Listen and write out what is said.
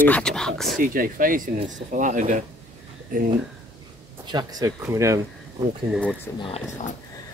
Scratch marks. CJ Facing and stuff like that, and Jack said coming home, walking in the woods at night, it's like.